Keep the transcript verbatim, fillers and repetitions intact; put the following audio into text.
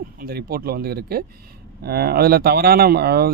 அந்த ரிப்போர்ட்டில் வந்து இருக்குது. அதில் தவறான, அதாவது.